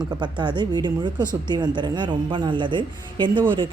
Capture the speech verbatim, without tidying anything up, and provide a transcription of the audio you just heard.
நமக்கு பத்தாது. வீடு முழுக்க சுற்றி வந்துடுங்க, ரொம்ப நல்லது. எந்த ஒரு